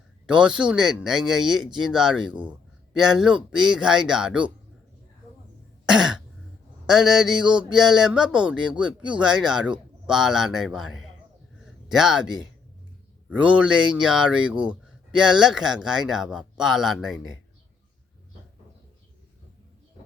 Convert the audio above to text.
ဒေါ်စုနဲ့နိုင်ငံရေးအကျဉ်းသားတွေကိုပြန်လွှတ်ပေးခိုင်းတာတို့ NLD ကိုပြန်လည်မှတ်ပုံတင်ခွင့်ပြုခိုင်းတာတို့ပါလာနိုင်ပါတယ်။ဒါအပြင်ရိုဟင်ဂျာတွေကိုပြန်လက်ခံခိုင်းတာပါပါလာနိုင်တယ်။